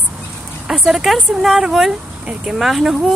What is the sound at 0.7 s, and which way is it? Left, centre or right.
Speech, centre.